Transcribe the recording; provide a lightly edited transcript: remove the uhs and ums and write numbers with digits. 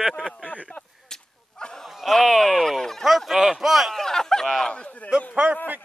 Oh. Perfect butt. Wow. The perfect.